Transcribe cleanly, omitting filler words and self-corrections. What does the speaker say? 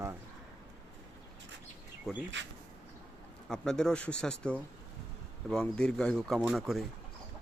করি। আপনাদেরও সুস্বাস্থ্য এবং দীর্ঘায়ু কামনা করে।